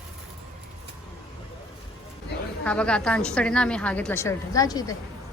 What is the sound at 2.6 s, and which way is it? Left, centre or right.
A woman's voice, centre.